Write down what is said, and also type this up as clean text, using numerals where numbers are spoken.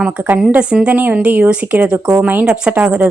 நமக்கு கண்ட சிந்தனையை வந்து யோசிக்கிறதுக்கோ மைண்ட் அப்செட் ஆகுறது.